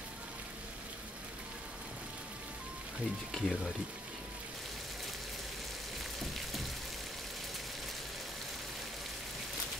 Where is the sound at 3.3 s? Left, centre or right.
Centre.